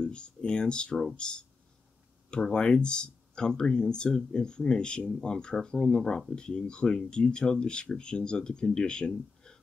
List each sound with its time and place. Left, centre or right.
0.0 s speech: centre